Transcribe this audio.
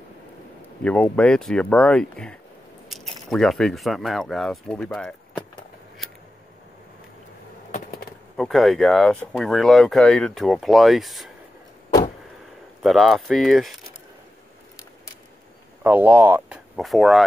Give old Betsy a break. We gotta figure something out, guys. We'll be back. Okay, guys, we relocated to a place that I fished a lot before I